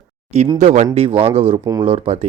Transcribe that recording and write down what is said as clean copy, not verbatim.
இந்த வண்டி வாங்க விருப்பம் உள்ளவர் பார்த்தீங்க.